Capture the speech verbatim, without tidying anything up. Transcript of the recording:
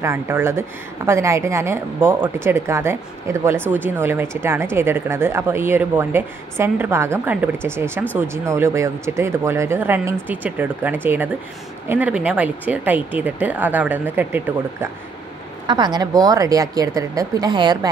ആണ് കേട്ടോ ഉള്ളത്. അപ്പോൾ അതിനായിട്ട് ഞാൻ ബോ ഒട്ടിച്ചെടുക്കാതെ ഇതുപോലെ സൂചി നൂലും വെച്ചിട്ടാണ് ചെയ്തെടുക്കുന്നത്. അപ്പോൾ ഈ ഒരു ബോന്റെ സെൻറ്റർ ഭാഗം കണ്ടുപിടിച്ച ശേഷം സൂചി നൂല് ഉപയോഗിച്ചിട്ട് ഇതുപോലെ ഒരു റണ്ണിങ് സ്റ്റിച്ച് ഇട്ട് എടുക്കുകയാണ് ചെയ്യുന്നത്. എന്നിട്ട് പിന്നെ വലിച്ച് ടൈറ്റ് ചെയ്തിട്ട് അത് അവിടെ നിന്ന് കെട്ടിട്ട് കൊടുക്കുക. അപ്പോൾ അങ്ങനെ ബോ റെഡിയാക്കി എടുത്തിട്ടുണ്ട്. പിന്നെ ഹെയർ.